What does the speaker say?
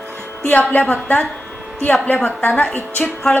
ती आपल्या भक्तांना इच्छित फळ.